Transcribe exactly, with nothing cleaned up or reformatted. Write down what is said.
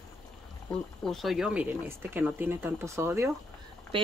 Uso yo, miren, este que no tiene tanto sodio.